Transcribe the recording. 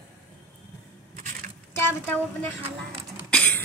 क्या बताऊँ अपने हालात।